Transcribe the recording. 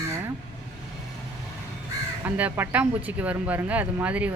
அந்த பட்டாம்பூச்சிக்கு வரும் பாருங்க, அது மாதிரி.